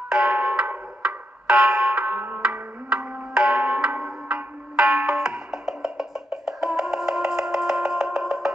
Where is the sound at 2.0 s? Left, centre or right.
Right.